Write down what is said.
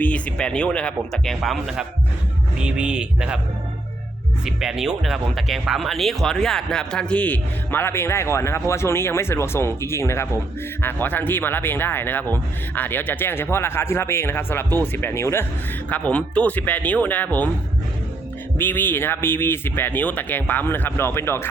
18 นิ้วนะครับผมตะแกรงปั๊มนะครับ BV นะครับ 18 นิ้วนะครับผมตะแกรงปั๊มอันนี้ขออนุญาตนะครับท่านที่มารับเองได้ก่อนนะครับเพราะว่าช่วงนี้ยังไม่สะดวกส่งจริงๆนะครับผมขอท่านที่มารับเองได้นะครับผมเดี๋ยวจะแจ้งเฉพาะราคาที่รับเองนะครับสำหรับตู้ 18 นิ้วเด้อครับผมตู้ 18 นิ้วนะครับผม BV นะครับ BV 18 นิ้วตะแกรงปั๊มนะครับดอกเป็นดอก